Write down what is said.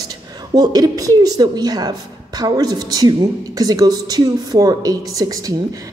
Well, it appears that we have powers of 2, because it goes 2, 4, 8, 16.